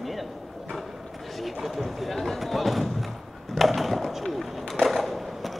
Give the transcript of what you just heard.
見えない。超いい。